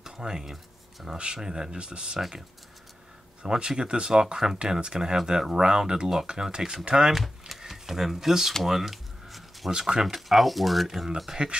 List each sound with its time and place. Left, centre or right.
0.0 s speech: centre
2.1 s speech: centre
3.4 s speech: centre
7.2 s a sound: centre
9.7 s speech: centre
10.0 s speech: centre
11.4 s speech: right